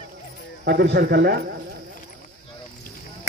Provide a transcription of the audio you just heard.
अग्रसर कल्ला।